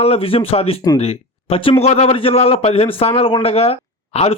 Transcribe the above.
విజయం సాధిస్తుంది. పశ్చిమ గోదావరి జిల్లాలో 15 స్థానాలు ఉండగా 6.